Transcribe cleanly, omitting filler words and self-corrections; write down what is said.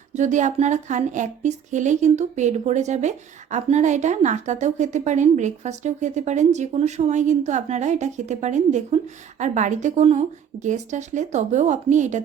যদি আপনারা খান, এক পিস খেলেই কিন্তু পেট ভরে যাবে। আপনারা এটা নাস্তাতেও খেতে পারেন, ব্রেকফাস্টেও খেতে পারেন, যে কোনো সময় কিন্তু আপনারা এটা খেতে পারেন। দেখুন, আর বাড়িতে কোনো গেস্ট আসলে তবেও আপনি এটা